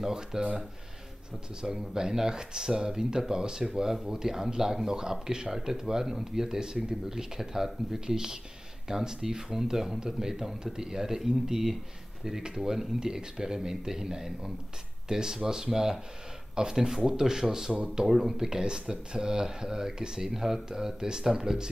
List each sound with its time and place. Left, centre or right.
0.0 s speech: centre
1.6 s speech: centre
18.0 s speech: centre
18.4 s speech: right